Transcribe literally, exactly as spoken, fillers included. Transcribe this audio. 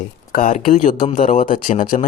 కార్గిల్ యుద్ధం తర్వాత చిన్న చిన్న.